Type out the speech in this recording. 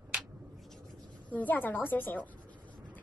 然之後就攞少少。